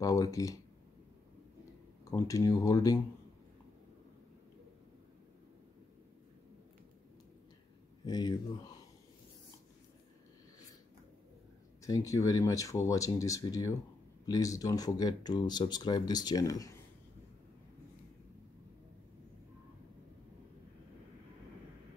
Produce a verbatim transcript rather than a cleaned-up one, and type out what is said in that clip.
power key. Continue holding. Here you go. Thank you very much for watching this video. Please don't forget to subscribe this channel.